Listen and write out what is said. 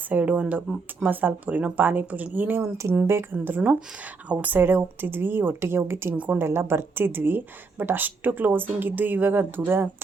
Side ಒಂದು ಮಸಾಲೆ ಪೂರಿನೋ ಪಾನಿಪುರಿ ಏನೇ ಒಂದು ತಿನ್ಬೇಕಂದ್ರೂ ಔಟ್ಸೈಡೇ ಹೋಗ್ತಿದ್ವಿ, ಒಟ್ಟಿಗೆ ಹೋಗಿ ತಿನ್ಕೊಂಡೆಲ್ಲ ಬರ್ತಿದ್ವಿ. ಬಟ್ ಅಷ್ಟು ಕ್ಲೋಸಿಂಗ್ ಇದ್ದು ಇವಾಗ ದೂರ.